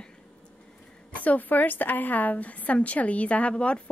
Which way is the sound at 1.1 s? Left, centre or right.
Left.